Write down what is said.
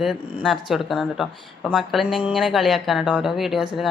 നിറച്ച് കൊടുക്കുന്നുണ്ട് കേട്ടോ. അപ്പോൾ മക്കളിന്നെ ഇങ്ങനെ കളിയാക്കാണ് കേട്ടോ ഓരോ വീഡിയോസിൽ.